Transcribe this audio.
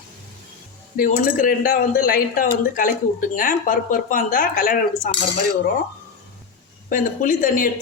இப்படி 1க்கு 2 வந்து லைட்டாக வந்து கலக்கி விட்டுங்க. பருப்பு பருப்பாக இருந்தால் கல்யாண வீட்டு சாம்பார் மாதிரி வரும். இப்போ இந்த புளி தண்ணி எடுத்து.